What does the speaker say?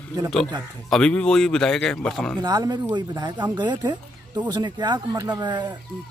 जिला पंचायत थे। अभी भी वही विधायक है वर्तमान? फिलहाल में भी वही विधायक। हम गए थे तो उसने क्या मतलब।